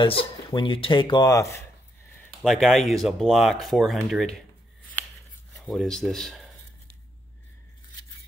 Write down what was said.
When you take off, like I use a block 400, what is this?